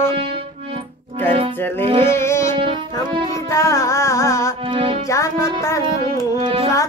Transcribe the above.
कर चले हम फिदा जानो तन।